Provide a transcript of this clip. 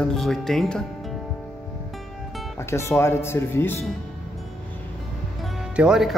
Anos 80. Aqui é só área de serviço.